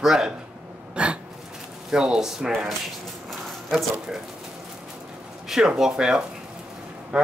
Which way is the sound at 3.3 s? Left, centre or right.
Centre.